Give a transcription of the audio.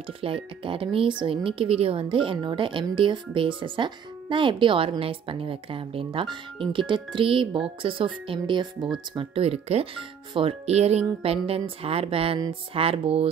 Fly Academy. So இன்றைக்கி video வந்து என்னோடய MDF பேஸஸை நான் எப்படி ஆர்கனைஸ் பண்ணி வைக்கிறேன் அப்படின்னு தான். என்கிட்ட 3 boxes of MDF boards மட்டும் இருக்குது. For earring, pendants, hair bands, hair bows.